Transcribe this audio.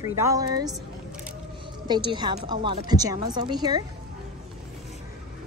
$3. They do have a lot of pajamas over here.